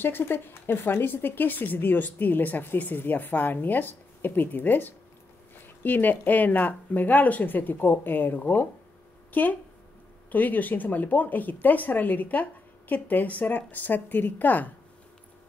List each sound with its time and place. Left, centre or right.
0.0 s speech: left